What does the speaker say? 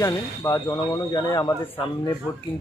জানেন বা জনগণও জানে, আমাদের সামনে ভোট কিন্তু।